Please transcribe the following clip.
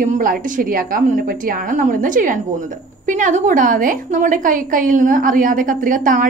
സിമ്പിളായിട്ട് ശരിയാക്കാം എന്നതിനെ പറ്റിയാണ് നമ്മളിന്ന് ചെയ്യാൻ പോകുന്നത്. പിന്നെ അതുകൂടാതെ നമ്മുടെ കയ്യിൽ നിന്ന് അറിയാതെ കത്രിക താഴെ